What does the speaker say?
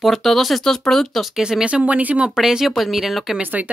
Por todos estos productos, que se me hace un buenísimo precio. Pues miren lo que me estoy